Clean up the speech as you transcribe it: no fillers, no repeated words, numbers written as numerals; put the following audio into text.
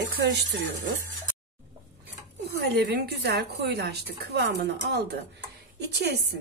Karıştırıyoruz. Muhallebim güzel koyulaştı, kıvamını aldı. İçerisine